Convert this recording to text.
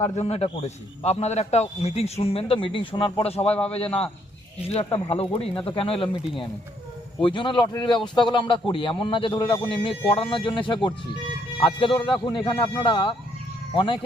তার জন্য এটা করেছি। আপনাদের একটা মিটিং শুনবেন তো, মিটিং শোনার পরে সবাই ভাবে যে না কিছু একটা ভালো করি, না তো কেন এলাম মিটিংয়ে আমি। ওই জন্য লটারির ব্যবস্থাগুলো আমরা করি, এমন না যে ধরে রাখুন এমনি করানোর জন্য এসে করছি। আজকে ধরে রাখুন এখানে আপনারা অনেক।